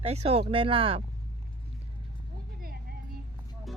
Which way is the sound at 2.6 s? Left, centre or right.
Right.